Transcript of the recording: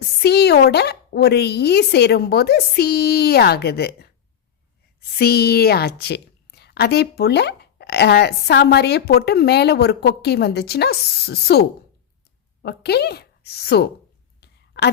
சியோட ஒரு ஈ சேரும்போது சி ஆகுது, சி ஆச்சு. அதே போல் சா மாதிரியே போட்டு மேலே ஒரு கொக்கி வந்துச்சுன்னா சு. ஓகே, சு.